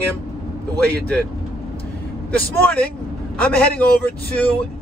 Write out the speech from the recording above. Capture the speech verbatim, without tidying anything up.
Him the way you did. This morning, I'm heading over to